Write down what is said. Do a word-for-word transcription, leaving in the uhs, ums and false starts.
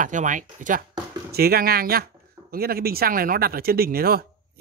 Theo máy, được chưa? Chế ga ngang nhá. Có nghĩa là cái bình xăng này nó đặt ở trên đỉnh này thôi.